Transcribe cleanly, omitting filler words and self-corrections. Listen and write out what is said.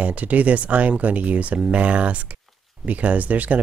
And to do this, I am going to use a mask because there's going to